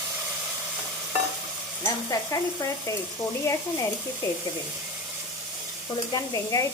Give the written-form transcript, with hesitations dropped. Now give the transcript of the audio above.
நாம் தக்காளி பழத்தை பொடியாக நறுக்கி சேர்க்க வேண்டும். அப்பொழுதுதான் வெங்காய.